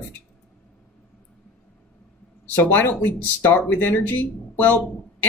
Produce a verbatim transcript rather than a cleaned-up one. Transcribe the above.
So why don't we start with energy? Well,